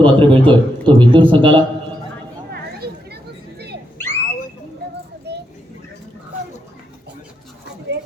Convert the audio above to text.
मात्र मिळतोय तो विंदूर संघाला.